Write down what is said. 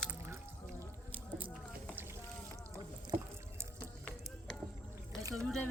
ছবি।